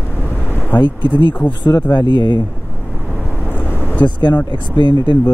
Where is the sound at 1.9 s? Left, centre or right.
Left.